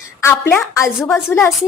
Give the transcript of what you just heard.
आपल्या आजूबाजूला असे.